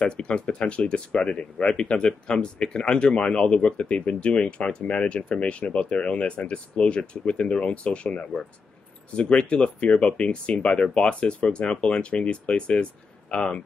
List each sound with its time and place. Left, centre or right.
0.0 s speech: left